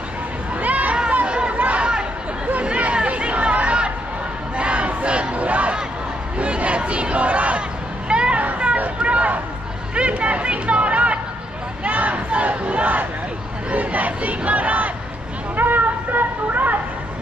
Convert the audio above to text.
Ne-am săturat! Cât ne-ați ignorat! Ne-am săturat! Cât ne-ați ignorat! Ne-am săturat! Cât ne-ați ignorat! Ne-am săturat! Cât ne-ați ignorat! Ne-am săturat!